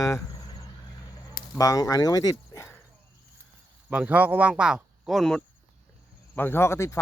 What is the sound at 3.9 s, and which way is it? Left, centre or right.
Speech, centre.